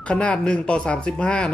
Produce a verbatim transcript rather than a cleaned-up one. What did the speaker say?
ขนาดหนึ่งต่อสามสิบห้า